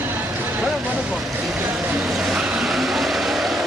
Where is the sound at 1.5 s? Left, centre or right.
Centre.